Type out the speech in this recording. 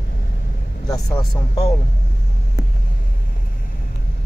Da Sala São Paulo.